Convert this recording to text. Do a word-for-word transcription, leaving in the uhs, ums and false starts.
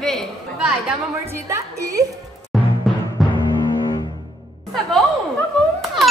Vê. Vai, dá uma mordida e... Tá bom? Tá bom.